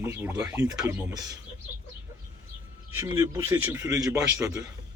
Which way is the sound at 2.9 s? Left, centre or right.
Centre.